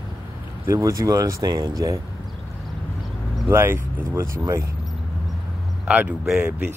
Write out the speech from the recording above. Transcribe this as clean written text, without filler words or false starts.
This what you understand, Jack. Life is what you make it. I do bad bitch.